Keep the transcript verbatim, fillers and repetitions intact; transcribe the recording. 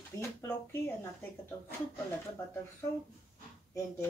Beef blokkie and I take it of soup, a little bit of salt, and then.